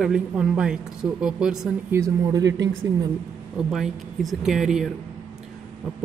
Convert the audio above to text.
Traveling on bike, so a person is modulating signal, a bike is a carrier. A